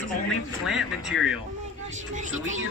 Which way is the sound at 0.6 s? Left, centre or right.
Centre.